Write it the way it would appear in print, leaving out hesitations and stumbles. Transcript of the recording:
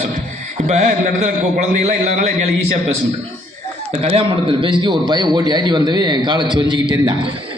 இப்போ இந்த இடத்துல குழந்தைகள்லாம் இல்லாதனால என்னால் ஈஸியாக பேச முடியும். இந்த கல்யாண மண்டபத்தில் பேசிக்க ஒரு பையன் ஓடி ஆடி வந்தவே என் காலை சொரிஞ்சிக்கிட்டே இருந்தான்.